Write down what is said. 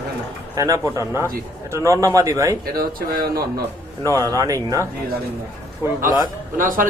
হেনা potter না? জি। এটা নর না মাদি ভাই? এটা হচ্ছে ভাই নর, নর। নর, রানিং না? জি, রানিং। Full black. না, সরি।